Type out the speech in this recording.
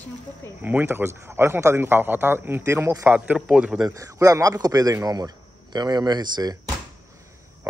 Muita coisa. Olha como tá dentro do carro. O carro tá inteiro mofado, inteiro podre por dentro. Cuidado, não abre com o Pedro aí não, amor. Tem meio receio.